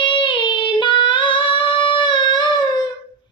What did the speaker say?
না।